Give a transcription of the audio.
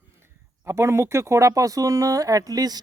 आपण मुख्य खोडापासून ॲटलिस्ट.